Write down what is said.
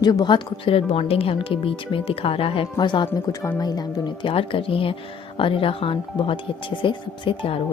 जो बहुत खूबसूरत बॉन्डिंग है उनके बीच में दिखा रहा है। और साथ में कुछ और महिलाएं भी उन्हें तैयार कर रही हैं और इरा खान बहुत ही अच्छे से सबसे तैयार हो।